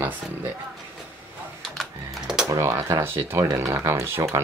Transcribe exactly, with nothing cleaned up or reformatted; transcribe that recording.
ますんで、えー、これを新しいトイレの仲間にしようかな。